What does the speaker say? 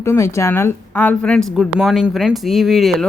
To my channel all friends, good morning friends. ఈ వీడియోలో